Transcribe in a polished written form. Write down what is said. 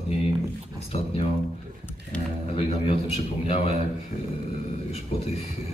I ostatnio Ewelina mi o tym przypomniała, jak już po tych